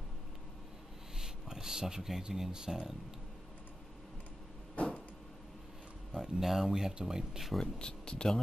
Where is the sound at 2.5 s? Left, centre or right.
Centre.